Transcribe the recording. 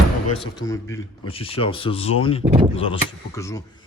Весь автомобіль очищався ззовні. Зараз ще покажу.